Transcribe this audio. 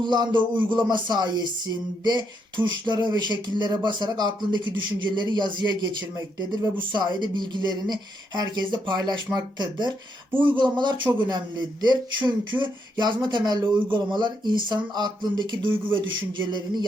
Kullandığı uygulama sayesinde tuşlara ve şekillere basarak aklındaki düşünceleri yazıya geçirmektedir ve bu sayede bilgilerini herkesle paylaşmaktadır. Bu uygulamalar çok önemlidir. Çünkü yazma temelli uygulamalar insanın aklındaki duygu ve düşüncelerini